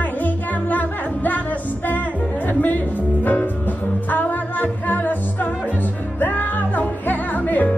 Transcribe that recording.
He can love and understand me. Oh, I like how the stories that don't care me.